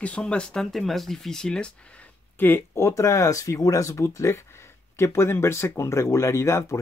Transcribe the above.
Que son bastante más difíciles que otras figuras bootleg que pueden verse con regularidad. Por